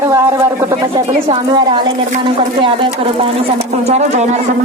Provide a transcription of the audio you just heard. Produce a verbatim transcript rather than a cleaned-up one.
వారి వారి కుటుంబ సభ్యులు స్వామివారి ఆలయ నిర్మాణం కొరకు యాభై ఒక్క రూపాయలు సమర్పించారు. జయనరసింహ.